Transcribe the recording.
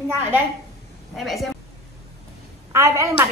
Ra lại đây. Đây mẹ xem. Ai vẽ lên mặt?